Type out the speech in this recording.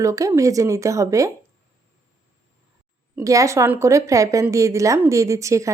ভেজে নিতে হবে। গ্যাস অন করে ফ্রাই প্যান দিয়ে দিলাম। দিয়ে দিচ্ছি এখানে।